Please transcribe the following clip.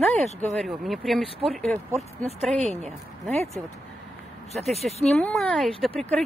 Знаешь, говорю, мне прям портит настроение. Знаете, вот, что ты все снимаешь, да прекрати.